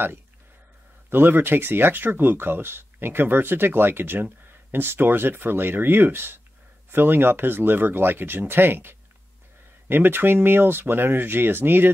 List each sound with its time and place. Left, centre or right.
1.1 s speech: right